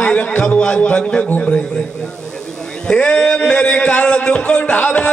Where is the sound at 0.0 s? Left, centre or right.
Left.